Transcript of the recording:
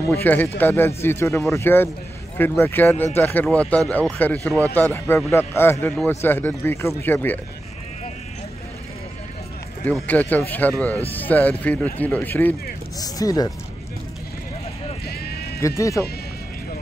مشاهد قناة زيتون مرجان في المكان داخل الوطن أو خارج الوطن، أحبابنا أهلا وسهلا بكم جميعا. اليوم 3 في شهر 6 2022، 60,000 قديتو.